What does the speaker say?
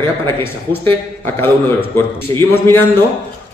Para que se ajuste a cada uno de los cuerpos. Seguimos mirando.